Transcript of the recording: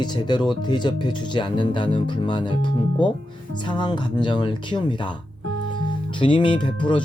제대로 대접해 주지 않는다는 불만을 품고 상한 감정을 키웁니다. 주님이 베풀어